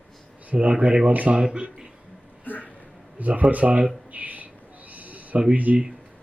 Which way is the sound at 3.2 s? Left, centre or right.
Right.